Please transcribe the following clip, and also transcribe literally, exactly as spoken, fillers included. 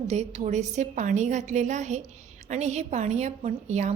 थोडेसे पाणी घातलेलं आहे आणि हे पाणी आपण या.